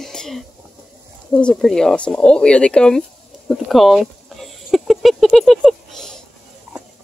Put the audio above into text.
Those are pretty awesome. Oh, here they come with the Kong.